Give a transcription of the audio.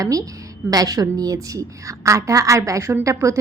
আমি বেসন নিয়েছি। আটা আর বেসনটা প্রথমে।